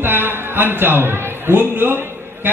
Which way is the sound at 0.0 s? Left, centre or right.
Right.